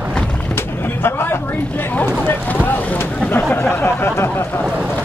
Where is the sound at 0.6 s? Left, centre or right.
Left.